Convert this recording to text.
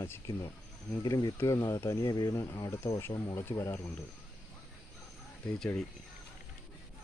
നശിക്കുന്നു. എങ്കിലും വിത്തുകൾ തനിയെ വീണ് അടുത്ത വർഷവും മുളച്ച് വരാറുണ്ട്. തൈച്ചെടി.